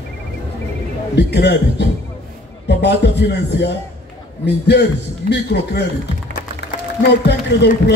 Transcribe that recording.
Di kreditu pa ba ta finansia mindjeris, mikrokreditu. No ten ki rezolvi problema.